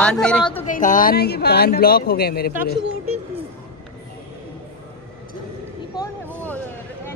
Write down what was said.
कान मेरे कान ब्लॉक हो गए मेरे पूरे। ये कौन है वो?